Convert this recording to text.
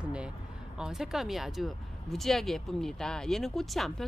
네. 색감이 아주 무지하게 예쁩니다. 얘는 꽃이 안 폈.